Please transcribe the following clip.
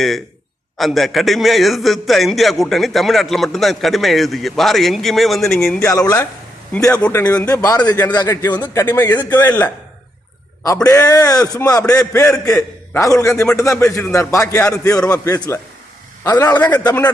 அந்த கடுமையாக எதிர்த்த இந்தியா கூட்டணி தமிழ்நாட்டில் மட்டும்தான் கடுமையாக எதிர்த்துக்கு. வேற எங்கேயுமே வந்து நீங்கள் இந்திய அளவில் இந்தியா கூட்டணி வந்து பாரதிய ஜனதா கட்சி வந்து கடுமையாக எதிர்க்கவே இல்லை. அப்படியே சும்மா அப்படியே பேருக்கு ராகுல் காந்தி மட்டும்தான் பேசிட்டு இருந்தார், பாக்கி யாரும் தீவிரமாக பேசல. அதனால தாங்க தமிழ்நாட்டில்.